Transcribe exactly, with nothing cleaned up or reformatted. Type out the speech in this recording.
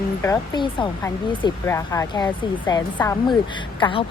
รถปี สองพันยี่สิบ ราคาแค่ สี่แสนสามหมื่นเก้าพัน